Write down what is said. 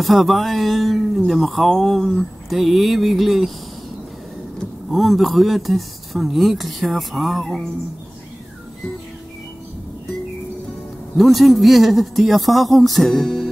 Verweilen in dem Raum, der ewiglich unberührt ist von jeglicher Erfahrung. Nun sind wir die Erfahrung selbst.